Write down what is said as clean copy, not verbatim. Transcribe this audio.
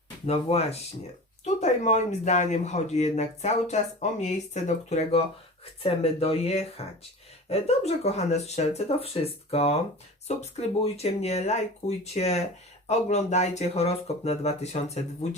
No właśnie. Tutaj moim zdaniem chodzi jednak cały czas o miejsce, do którego chcemy dojechać. Dobrze, kochane strzelce, to wszystko. Subskrybujcie mnie, lajkujcie, oglądajcie horoskop na 2020.